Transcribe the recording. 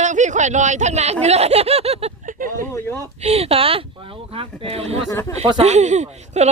ทางพี่ข่อยลอยทางนางอยู่เลย โอ้โหอยู่ ฮะ ข่อยเอาคักแต่ม.3 ข่อยล